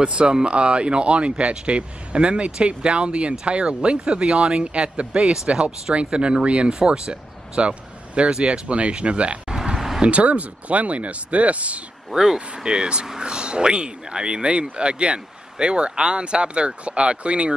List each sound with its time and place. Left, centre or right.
0.0 s speech: right
9.5 s a sound: right
10.0 s speech: right
12.1 s speech: centre
12.4 s speech: right